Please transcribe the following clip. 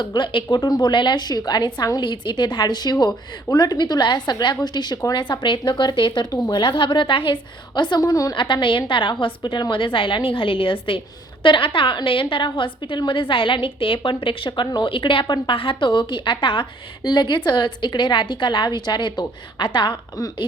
सगळं एकवटून बोलायला शिक आणि चांगलीच इथे धाडशी हो. उलट मी तुला सगळ्या गोष्टी शिकवण्याचा प्रयत्न करते तर तू मला घाबरत आहेस, असं म्हणून आता नयनतारा हॉस्पिटलमध्ये जायला निघालेली असते. तर आता नयनतारा हॉस्पिटलमध्ये जायला निघते, पण प्रेक्षकांनो, इकडे आपण पाहतो की आता लगेचच इकडे राधिकाला विचार येतो. आता.